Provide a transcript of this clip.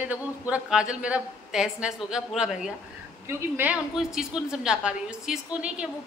देखो पूरा काजल मेरा तहस नहस हो गया, पूरा बह गया, क्योंकि मैं उनको इस चीज़ को नहीं समझा पा रही हूँ, इस चीज़ को नहीं कि वो।